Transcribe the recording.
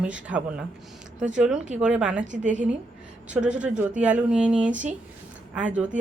আমিষ খাবো না। তো চলুন কি করে বানাচ্ছি দেখে নিন। ছোটো ছোটো জ্যোতি আলু নিয়ে নিয়েছি, আর জ্যোতি।